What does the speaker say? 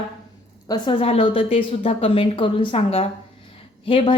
कसं झालं होतं ते सुद्धा कमेंट करून सांगा. हे.